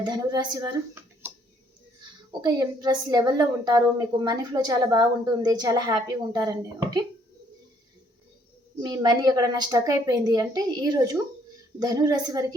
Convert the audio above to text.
ధనురాశి వారు ఒక ఎంప్రెస్ లెవెల్లో ఉంటారు. మీకు మనీ ఫ్లో చాలా బాగుంటుంది, చాలా హ్యాపీగా ఉంటారండి. ఓకే, మీ మనీ ఎక్కడైనా స్టక్ అయిపోయింది అంటే ఈరోజు ధనురాశి వారికి.